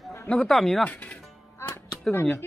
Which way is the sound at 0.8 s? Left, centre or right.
Centre.